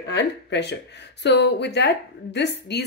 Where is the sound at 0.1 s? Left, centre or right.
Left.